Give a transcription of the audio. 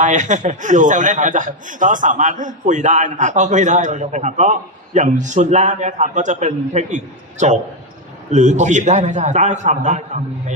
อยู่ แซวเล่นอาจารย์ ก็สามารถคุยได้นะครับ เอาคุยได้เลยครับผม นะครับก็อย่างชุดแรกเนี่ยครับก็จะเป็นเทคนิคจกหรือ ผมหยิบได้ไหมอาจารย์ ได้ครับได้ครับ ไม่